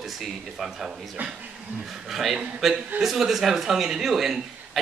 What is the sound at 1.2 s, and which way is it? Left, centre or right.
Speech, right.